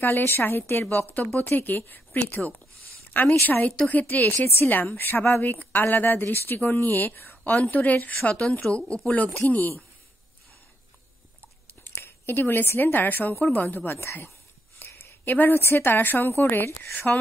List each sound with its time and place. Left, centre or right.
0.0 s a woman's voice: left
8.6 s speech: centre
11.8 s a woman's voice: left
13.9 s speech: left
15.0 s a woman's voice: left